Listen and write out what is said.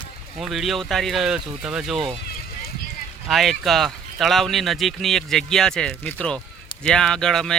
હું વિડીયો ઉતારી રહ્યો છું, તમે જુઓ. આ એક તળાવની નજીકની એક જગ્યા છે મિત્રો, જ્યાં આગળ અમે.